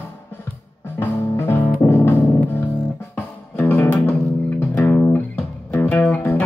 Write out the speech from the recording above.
(no speech)